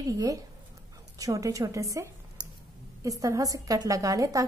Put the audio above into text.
ये छोटे छोटे से इस तरह से कट लगा लें।